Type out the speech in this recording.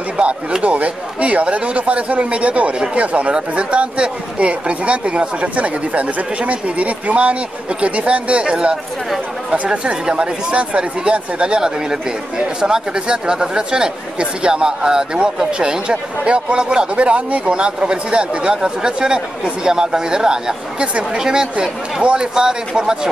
Dibattito dove io avrei dovuto fare solo il mediatore, perché io sono il rappresentante e presidente di un'associazione che difende semplicemente i diritti umani e che difende l'associazione si chiama Resistenza Resilienza Italiana 2020 e sono anche presidente di un'altra associazione che si chiama The Walk of Change e ho collaborato per anni con un altro presidente di un'altra associazione che si chiama Alba Mediterranea, che semplicemente vuole fare informazione.